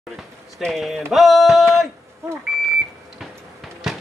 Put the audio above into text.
Stand by.